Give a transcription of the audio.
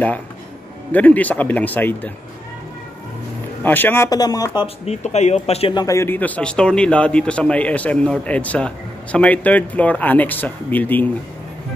Ganun din sa kabilang side. Siya nga pala mga paps, dito kayo, pasyal lang kayo dito sa store nila, dito sa may SM North EDSA, sa may third floor annex building.